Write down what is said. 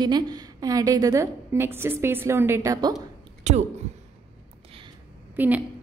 Add ചെയ്തത് next സ്പേസിൽ കൊണ്ടിട്ട് അപ്പോൾ 2. പിന്നെ.